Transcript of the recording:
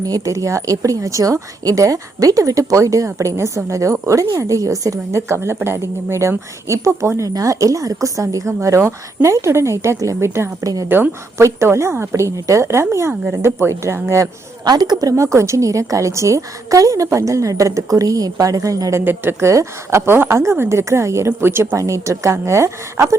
தெரியா, எப்படியாச்சும் இதை வீட்டை விட்டு போயிடு அப்படின்னு சொன்னதும் உடனே அந்த யோசர் வந்து கவலைப்படாதீங்க மேடம், இப்போ போனேன்னா எல்லாருக்கும் சந்தேகம் வரும், நைட்டோட நைட்டா கிளம்பிட்டேன் அப்படின்னதும் போய் தொலை அப்படின்னுட்டு ரம்யா அங்கிருந்து போயிடுறாங்க. அதுக்கப்புறமா கொஞ்ச நேரம் கழிச்சு கல்யாண பந்தல் நடுறதுக்குரிய ஏற்பாடுகள் நடந்துட்டு இருக்கு. அப்போ அங்க வந்திருக்கிற ஐயரும் பூஜை பண்ணிட்டு இருக்காங்க. அப்போ